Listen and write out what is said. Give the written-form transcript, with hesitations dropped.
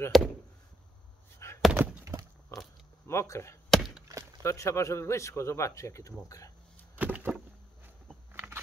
O, mokre. To trzeba, żeby wyschło. Zobaczcie, jakie to mokre.